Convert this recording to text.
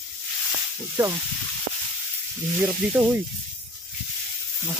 Ito. Ang hirap dito, huy.